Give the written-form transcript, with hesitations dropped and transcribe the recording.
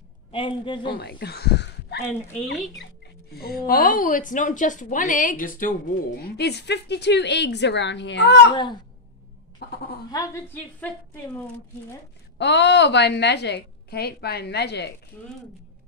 And there's Oh my god. An egg. Oh, it's not just one egg. You're still warm. There's 52 eggs around here. Oh. Well, how did you fit them all here? Oh, by magic, Kate, by magic. Mm.